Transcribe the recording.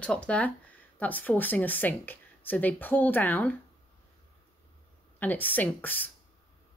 Top there, that's forcing a sink. So they pull down and it sinks.